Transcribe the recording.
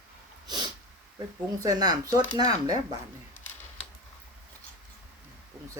ไปปรุงใส่น้ำสดน้ำแล้วบาดนี้ ปรุงใส่